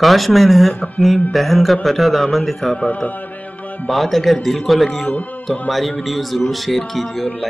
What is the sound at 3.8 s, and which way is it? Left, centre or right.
Speech, centre.